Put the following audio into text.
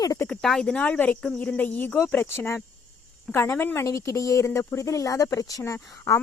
எடுத்துக்கிட்டா இது நாள் வரைக்கும் இருந்த ஈகோ பிரச்சனை, கணவன் மனைவிக்கிடையே இருந்த புரிதல் இல்லாத பிரச்சனை,